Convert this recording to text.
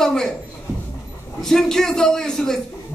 Жінки залишились.